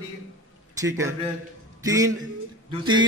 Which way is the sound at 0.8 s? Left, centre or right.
Centre.